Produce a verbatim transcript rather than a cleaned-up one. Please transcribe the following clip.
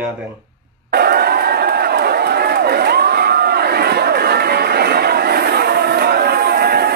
Natin.